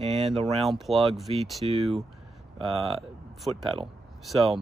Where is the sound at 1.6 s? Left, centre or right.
Right.